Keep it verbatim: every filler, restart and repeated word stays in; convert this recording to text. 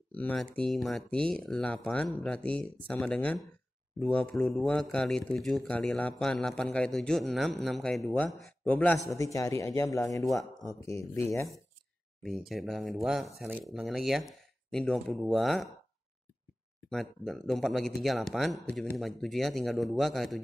mati, mati, delapan, berarti sama dengan dua puluh dua kali tujuh kali delapan. delapan kali tujuh, enam, enam kali dua, dua belas. Berarti cari aja belakangnya dua. Oke, B ya. B, cari belakangnya dua. Saya ulangi lagi ya. Ini dua puluh dua, dua puluh empat bagi tiga, delapan, tujuh bagi tujuh ya, tinggal dua puluh dua kali tujuh.